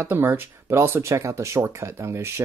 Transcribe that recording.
Out the merch, but also check out the shortcut I'm going to show.